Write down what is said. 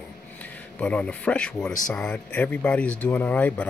But on the freshwater side, everybody's doing all right, but